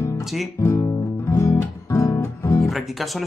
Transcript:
¿Sí? Y practicás solo.